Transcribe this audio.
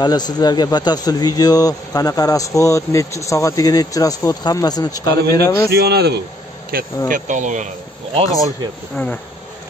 Hali sizlarga batafsil video, qanaqa расход, necha soatiga necha расход, hammasini chiqarib beramiz. Kuchli yonadi bu. Katta olov yonadi. Hozir olishyapti. Ana.